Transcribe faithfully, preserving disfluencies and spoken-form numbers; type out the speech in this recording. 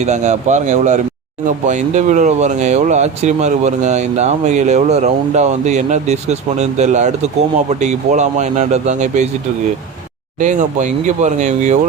தாங்க. பாருங்க எவ்வளோ அருமைங்கப்பா. இந்த வீடியோவில் பாருங்க, எவ்வளோ ஆச்சரியமாக இருக்கு பாருங்க. இந்த ஆமைகள் எவ்வளோ ரவுண்டாக வந்து என்ன டிஸ்கஸ் பண்ணுதுன்னு தெரியல. அடுத்து கோமாப்பட்டிக்கு போகலாமா என்னன்றது தாங்க பேசிகிட்டு இருக்கு. டேங்கப்பா, இங்கே பாருங்க, இவங்க எவ்வளோ.